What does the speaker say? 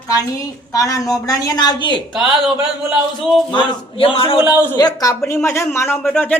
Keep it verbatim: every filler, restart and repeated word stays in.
કાની કાણા નોબડાની ને આવજે. કાલ ઓબળા બોલાવું છું. મારો- એ મારો- માણસો બોલાવું છું. એ કંપનીમાં છે ને માનો બેટો છે.